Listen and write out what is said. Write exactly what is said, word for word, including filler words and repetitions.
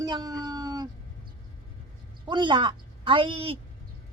Niyang punla ay.